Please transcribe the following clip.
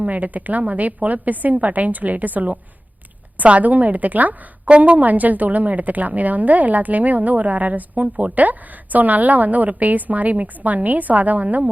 எடுத்துக்கலாம். அதே போல் பிசின் பட்டைன்னு சொல்லிட்டு சொல்லுவோம். ஸோ அதுவும் எடுத்துக்கலாம். கொம்பு மஞ்சள் தூளும் எடுத்துக்கலாம். இதை வந்து எல்லாத்துலேயுமே வந்து ஒரு அரை அரை ஸ்பூன் போட்டு ஸோ நல்லா வந்து ஒரு பேஸ்ட் மாதிரி மிக்ஸ் பண்ணி ஸோ அதை வந்து